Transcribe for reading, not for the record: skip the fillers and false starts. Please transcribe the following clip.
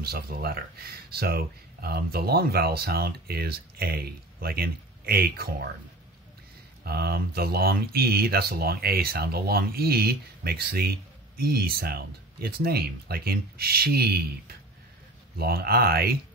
Of the letter. So the long vowel sound is A, like in acorn. The long E, that's the long A sound. The long E makes the E sound, its name, like in sheep. Long I.